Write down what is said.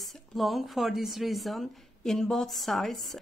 Long for this reason in both sides.